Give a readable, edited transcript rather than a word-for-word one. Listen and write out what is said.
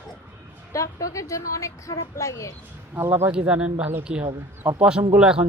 টকটকের জন্য অনেক খারাপ লাগে। আল্লাহ পাকি জানেন ভালো কি হবে। আর পশমগুলো এখন।